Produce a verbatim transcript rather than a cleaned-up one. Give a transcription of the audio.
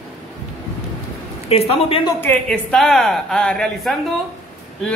Estamos viendo que está ah, realizando.